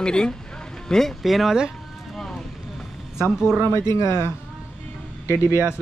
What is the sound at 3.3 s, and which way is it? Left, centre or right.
Speech, centre.